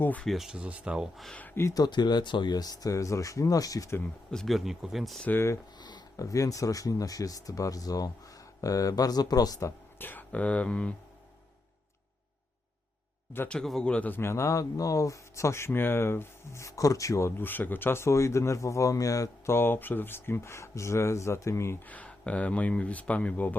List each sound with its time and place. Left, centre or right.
0.0 s speech: left
0.3 s speech: centre
0.6 s speech: centre
1.7 s speech: left
2.9 s speech: left
4.4 s speech: centre
6.1 s speech: left
10.0 s speech: left
13.5 s a man's voice: centre
14.1 s speech: left
17.4 s speech: left
19.5 s speech: left
21.8 s speech: left